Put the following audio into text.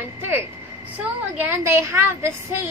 Third. So again, they have the same.